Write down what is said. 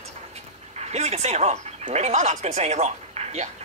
Maybe we've been saying it wrong. Maybe Monarch's been saying it wrong. Yeah.